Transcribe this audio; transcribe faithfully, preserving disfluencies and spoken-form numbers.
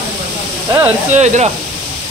ए हर्ष, इधर आ।